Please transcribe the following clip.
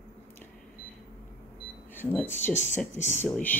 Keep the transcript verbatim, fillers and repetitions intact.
So let's just set this silly